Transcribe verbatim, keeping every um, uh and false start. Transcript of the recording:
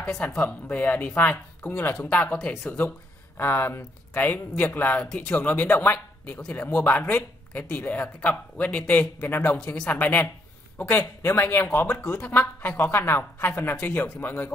Cái sản phẩm về DeFi cũng như là chúng ta có thể sử dụng à, cái việc là thị trường nó biến động mạnh để có thể là mua bán rate cái tỷ lệ cái cặp u ét đê tê Việt Nam đồng trên cái sàn Binance. Ok, nếu mà anh em có bất cứ thắc mắc hay khó khăn nào hay phần nào chưa hiểu thì mọi người có.